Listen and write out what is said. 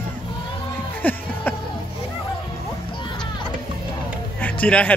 Do you know how